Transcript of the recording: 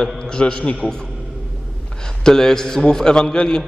grzeszników. Tyle jest słów Ewangelii.